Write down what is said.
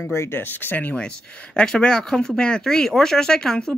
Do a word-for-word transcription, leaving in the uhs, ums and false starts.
Gray discs. Anyways, next up we got Kung Fu Panda three, or should I say Kung Fu